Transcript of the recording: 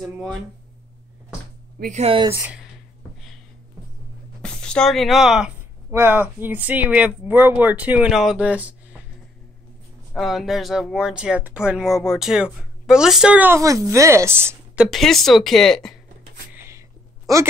In one, because starting off, well, you can see we have World War II and all this. There's a warranty I have to put in World War II. But let's start off with this, the pistol kit. Look